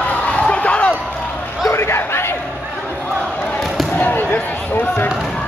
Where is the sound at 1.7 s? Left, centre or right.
Left.